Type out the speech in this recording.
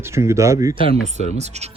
Çünkü daha büyük. Termoslarımız, küçük.